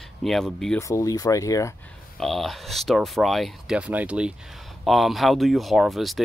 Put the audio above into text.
And you have a beautiful leaf right here. Stir fry, definitely. How do you harvest